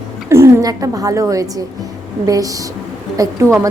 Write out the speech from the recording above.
একটা ভালো হয়েছে বেশ একটু।